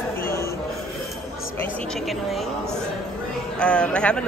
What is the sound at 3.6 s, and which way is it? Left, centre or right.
Speech, centre.